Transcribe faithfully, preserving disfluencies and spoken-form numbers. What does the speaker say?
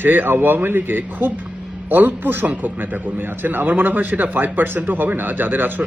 সে আওয়ামী লীগে খুব অল্প সংখ্যক নেতাকর্মী আছেন, আমার মনে হয় সেটা ফাইভ পার্সেন্টও হবে না, যাদের।